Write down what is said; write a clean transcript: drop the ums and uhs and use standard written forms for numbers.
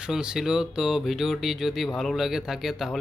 ছিল। তো ভিডিওটি যদি ভালো লাগে থাকে তাহলে।